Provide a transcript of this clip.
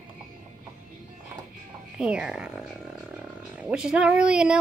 Here. Which is not really an